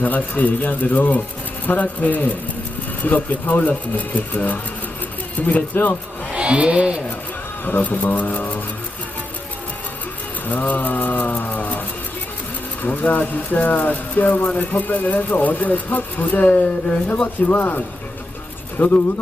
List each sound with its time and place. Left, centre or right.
0.0 s speech: left
6.3 s speech: right
7.6 s speech: left
10.4 s speech: left
12.8 s speech: left
17.5 s speech: left